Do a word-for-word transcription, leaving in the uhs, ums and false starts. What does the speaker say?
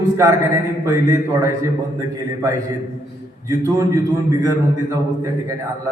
ऊस कारखान्याने पहिले तोडायचे बंद केले पाहिजेत. जिथून जिथून बिगर नोंदीचा ऊस त्या ठिकाणी आणला.